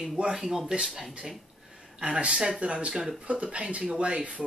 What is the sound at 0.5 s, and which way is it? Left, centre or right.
Speech, centre.